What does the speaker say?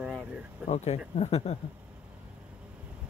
Out here. Okay.